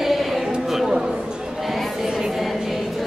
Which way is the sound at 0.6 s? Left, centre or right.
Centre.